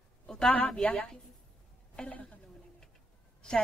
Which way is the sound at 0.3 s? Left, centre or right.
Centre.